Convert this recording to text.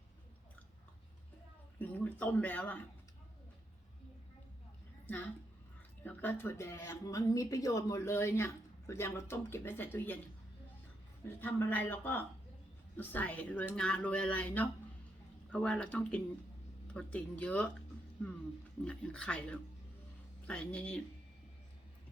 มันต้มแล้วอะนะ แล้วก็ถั่วแดงมันมีประโยชน์หมดเลยเนี่ยถั่วแดงเราต้มเก็บไว้ใส่ตู้เย็น เราทำอะไรเราก็ ใส่โรยงาโรยอะไรเนาะ เพราะว่าเราต้องกินโปรตีนเยอะ เนี่ยอย่างไข่ ใส่นี่